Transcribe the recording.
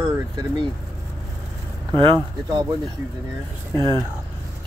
Her instead of me. Well, It's all women's shoes in here. Yeah.